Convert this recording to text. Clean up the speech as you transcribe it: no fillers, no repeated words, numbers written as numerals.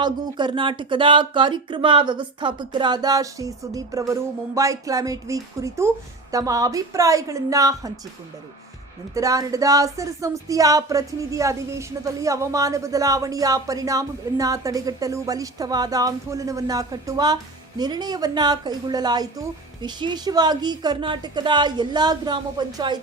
ಹಾಗೂ ಕರ್ನಾಟಕದ ಕಾರ್ಯಕ್ರಮ ವ್ಯವಸ್ಥಾಪಕರಾದ ಶ್ರೀ ಸುದೀಪ್ ರವರು ಮುಂಬೈ ಕ್ಲೈಮೇಟ್ ವೀಕ್ ಕುರಿತು ತಮ್ಮ ಅಭಿಪ್ರಾಯಗಳನ್ನ ಹಂಚಿಕೊಂಡರು. ನಂತರ ನಡೆದ ಹಸಿರು ಸಂಸ್ಥೆಯ ಪ್ರತಿನಿಧಿ ಅಧಿವೇಶನದಲ್ಲಿ ಹವಾಮಾನ ಬದಲಾವಣೆಯ ಪರಿಣಾಮಗಳನ್ನು ತಡೆಗಟ್ಟಲು ಬಲಿಷ್ಠವಾದ ಆಂದೋಲನವನ್ನ ಕಟ್ಟುವ ನಿರ್ಣಯವನ್ನ ಕೈಗೊಳ್ಳಲಾಯಿತು. ವಿಶೇಷವಾಗಿ ಕರ್ನಾಟಕದ ಎಲ್ಲಾ ಗ್ರಾಮ ಪಂಚಾಯತ್.